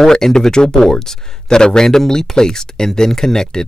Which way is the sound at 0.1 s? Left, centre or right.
Centre.